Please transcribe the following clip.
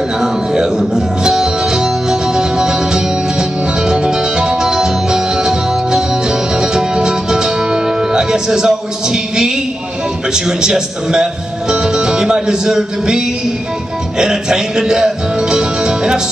And I'm hell enough. I guess there's always TV, but you ingest the meth. You might deserve to be entertained to death. And I've